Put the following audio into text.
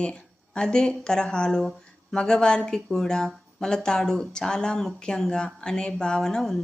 అదే తరహాలో మగవారికి కూడా మొలతాడు చాలా ముఖ్యంగా అనే భావన ఉంది.